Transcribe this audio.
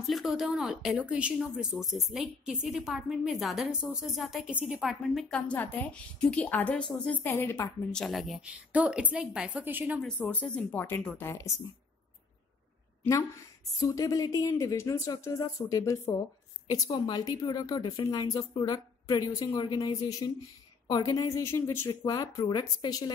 Conflict होता है on allocation of resources, like किसी डिपार्टमेंट में ज़्यादा रिसोर्सेज जाता है, किसी डिपार्टमेंट में कम जाता है, क्योंकि आधा रिसोर्सेज पहले डिपार्टमेंट में चला गया है। तो it's like bifurcation of resources important होता है इसमें। Now suitability and divisional structures are suitable for, it's for multi product or different lines of product producing organization, organization which require product specialization.